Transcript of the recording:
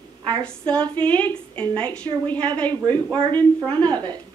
Our suffix, and make sure we have a root word in front of it.